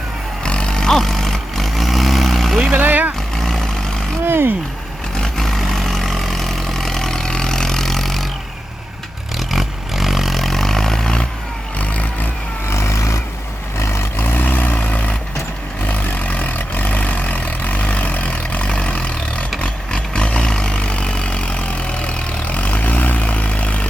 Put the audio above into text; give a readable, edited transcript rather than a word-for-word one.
เอา ลุยไปเลยฮะ เฮ้ย